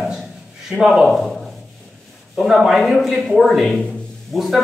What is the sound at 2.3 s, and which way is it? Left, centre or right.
A man's voice, centre.